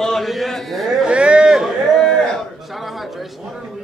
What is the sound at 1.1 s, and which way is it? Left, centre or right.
Speech, right.